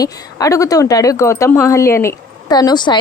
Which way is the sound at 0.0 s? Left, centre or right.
Centre.